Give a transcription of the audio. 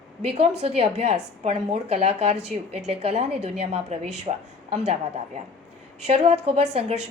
BCom સુધી અભ્યાસ, પણ મૂળ કલાકાર જીવ એટલે કલાની દુનિયામાં પ્રવેશવા અમદાવાદ આવ્યા. શરૂઆત ખૂબ જ સંઘર્ષ.